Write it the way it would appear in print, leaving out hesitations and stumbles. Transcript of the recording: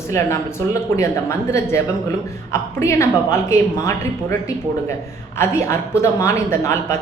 சில நம்ம சொல்லக்கூடிய அந்த மந்திர ஜெபங்களும் அப்படியே நம்ம வாழ்க்கையை மாற்றி புரட்டி போடுங்க. அதி அற்புதமான இந்த நாள்.